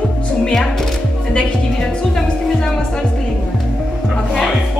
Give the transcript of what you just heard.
Zu merken. Dann decke ich die wieder zu und dann müsst ihr mir sagen, was da alles gelegen hat. Okay?